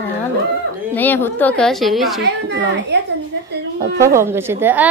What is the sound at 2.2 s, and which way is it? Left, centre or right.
Speech, right.